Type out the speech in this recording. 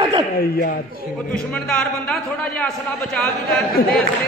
یار۔ او دشمندار بندہ، تھوڑا جیہا اسلحہ بچا وی لے، گندے اسلحے۔